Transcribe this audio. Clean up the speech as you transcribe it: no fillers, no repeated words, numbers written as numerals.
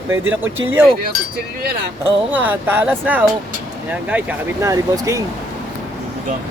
Pwede na kutsilyo. Pwede na kutsilyo yan ah. Oo nga, talas na oh. Ayan guys, kakabit na ni Boss King.